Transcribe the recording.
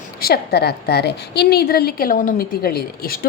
ಶಕ್ತರಾಗ್ತಾರೆ. ಇನ್ನು ಇದರಲ್ಲಿ ಕೆಲವೊಂದು ಮಿತಿಗಳಿದೆ. ಎಷ್ಟು.